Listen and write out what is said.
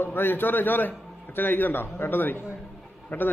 ചോറ് ചോറ് അച്ഛൻ കഴിക്കുന്നുണ്ടോ? പെട്ടെന്ന് കഴിക്കും, പെട്ടെന്ന്.